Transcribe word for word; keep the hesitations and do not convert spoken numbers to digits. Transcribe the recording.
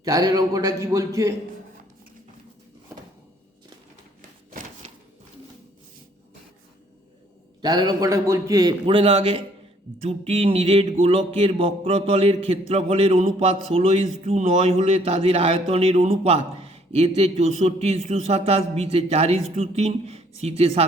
চারের অঙ্কটা কি বলছে? চারের অঙ্কটা বলছে, পড়ে না আগে। দুটি নিরেট গোলকের বক্রতলের ক্ষেত্রফলের অনুপাত ষোলো is to নয় হলে তাদের আয়তনের অনুপাত এতে চৌষট্টি is to সাতাশ, বিতে চার is to তিন, সিতে সাত।